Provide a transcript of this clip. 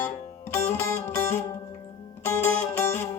(no speech)